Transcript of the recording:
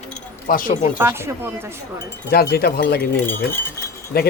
550। 550 করে। যার যেটা ভালো লাগে নিয়ে নেবেন। দেখেন।